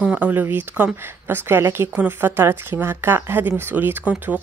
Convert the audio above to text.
اولويتكم، parce que على كي يكونوا في فترات كيما هكا هذه مسؤوليتكم.